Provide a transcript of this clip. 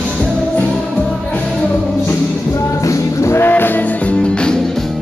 She knows how to rock and roll. She drives me crazy.